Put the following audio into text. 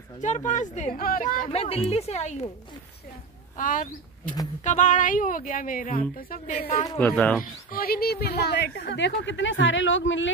4-5 दिन। मैं दिल्ली से आई हूँ और कबाड़ा ही हो गया मेरा, तो सब बेकार हो गया। बताओ। कोई नहीं मिला। देखो कितने सारे लोग मिलने।